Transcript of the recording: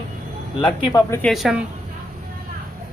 Lucky publication.